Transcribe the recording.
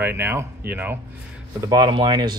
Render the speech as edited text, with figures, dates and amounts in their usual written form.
Right now, you know. But the bottom line is